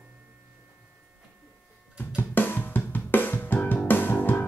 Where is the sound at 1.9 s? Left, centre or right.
Left.